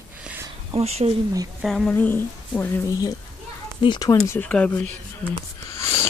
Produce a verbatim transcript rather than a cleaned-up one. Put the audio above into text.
I'm gonna show you my family when we hit at least twenty subscribers.